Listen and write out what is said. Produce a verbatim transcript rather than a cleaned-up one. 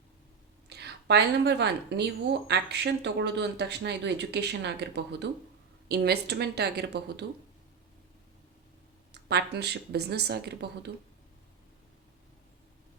Pile number one, ನೀವು action ತಗೊಳ್ಳೋದು ಅಂದ ತಕ್ಷಣ ಇದು ಎಜುಕೇಷನ್ ಆಗಿರಬಹುದು, ಇನ್ವೆಸ್ಟ್ಮೆಂಟ್ ಆಗಿರಬಹುದು, ಪಾರ್ಟ್ನರ್ಶಿಪ್ ಬಿಸ್ನೆಸ್ ಆಗಿರಬಹುದು.